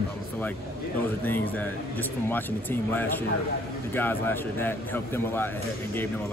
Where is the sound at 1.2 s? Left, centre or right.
Centre.